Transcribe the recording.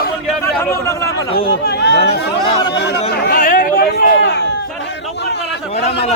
हो, मला सोडा. लवकर करा. सोडा मला.